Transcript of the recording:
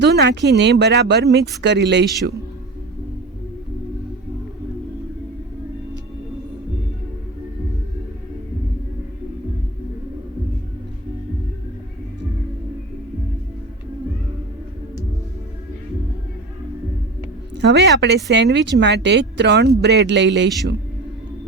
નાખીને બરાબર મિક્સ કરી લઈશું. હવે આપણે સેન્ડવિચ માટે 3 બ્રેડ લઈ લઈશું.